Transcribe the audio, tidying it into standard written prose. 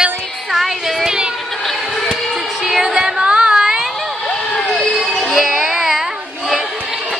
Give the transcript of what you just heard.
Really excited to cheer them on. Yeah, yeah.